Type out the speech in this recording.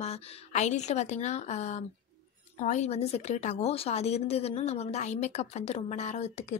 ஐலிட்டில் பார்த்திங்கன்னா ஆயில் வந்து செக்ரேட் ஆகும். ஸோ அது இருந்ததுன்னா நம்ம வந்து ஐ மேக்கப் வந்து ரொம்ப நேரத்துக்கு.